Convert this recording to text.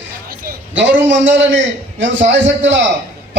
గౌరవం పొందాలని మేము సాయశక్తుల.